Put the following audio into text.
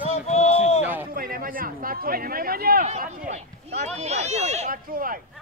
Sačuvaj, Nemanja, sačuvaj, Nemanja, sačuvaj, sačuvaj, sačuvaj.